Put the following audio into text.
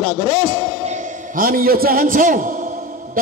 गरोस्। हामी यो चाहन्छौँ।